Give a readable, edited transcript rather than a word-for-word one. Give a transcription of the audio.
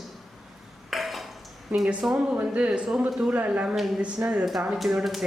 நீங்கள் சோம்பு வந்து சோம்பு தூளாக இல்லாமல் இருந்துச்சுன்னா இதை தாளிக்கிறதோட.